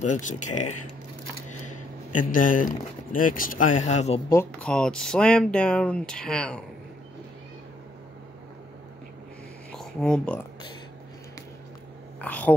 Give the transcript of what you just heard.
But it's okay. And then next I have a book called Slamdown Town. Cool book.